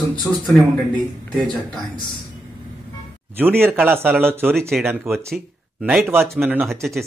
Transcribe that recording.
చూస్తూనే ఉండండి Teja times. Junior కళాశాలలో చోరీ చేయడానికి వచ్చి నైట్ వాచ్మెన్ను హత్య చేసిన.